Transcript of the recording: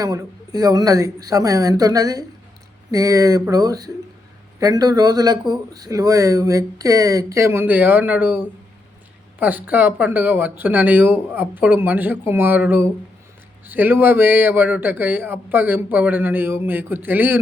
ఇక ఉన్నది సమయం ఎంత ఉన్నది? నీ ఇప్పుడు 2 రోజులకు సిలువ ఎక్కే ముందు ఏమన్నాడు? పస్కా పండుగ వచ్చుననియు అప్పుడు మనుష్య కుమారుడు సిలువ వేయబడుటకై అప్పగింపబడుననియు మీకు తెలియను.